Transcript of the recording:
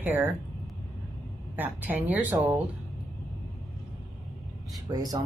Hair, about 10 years old. She weighs almost